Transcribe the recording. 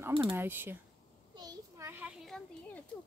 Een ander muisje. Nee, maar hij rent hier naartoe.